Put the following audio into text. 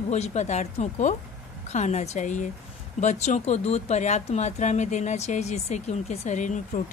भोज्य पदार्थों को खाना चाहिए। बच्चों को दूध पर्याप्त मात्रा में देना चाहिए, जिससे कि उनके शरीर में प्रोटीन।